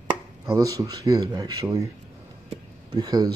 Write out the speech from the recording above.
Now this looks good actually, because